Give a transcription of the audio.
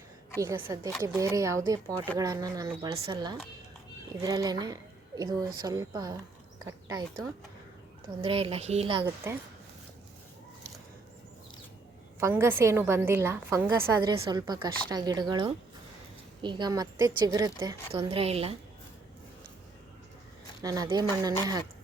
ಈಗ ಸದ್ಯಕ್ಕೆ ಬೇರೆ ಯಾವುದೇ ಪಾಟ್ಗಳನ್ನು ನಾನು ಬಳಸಲ್ಲ, ಇದರಲ್ಲೇ. ಇದು ಸ್ವಲ್ಪ ಕಟ್ಟಾಯಿತು, ತೊಂದರೆ ಇಲ್ಲ, ಹೀಲಾಗುತ್ತೆ. ಫಂಗಸ್ ಏನು ಬಂದಿಲ್ಲ. ಫಂಗಸ್ ಆದರೆ ಸ್ವಲ್ಪ ಕಷ್ಟ ಗಿಡಗಳು. ಈಗ ಮತ್ತೆ ಚಿಗುರುತ್ತೆ, ತೊಂದರೆ ಇಲ್ಲ. ನಾನು ಅದೇ ಮಣ್ಣನ್ನೇ.